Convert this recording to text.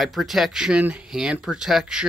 Eye protection, hand protection.